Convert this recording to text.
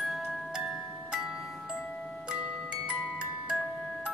(no speech)